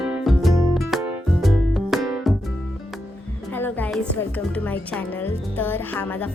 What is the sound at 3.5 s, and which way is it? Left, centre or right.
A woman's voice, centre.